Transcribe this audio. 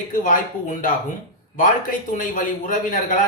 வாய்ப்பு உண்டாகும். வாழ்க்கை துணை வழி உறவினர்களால்.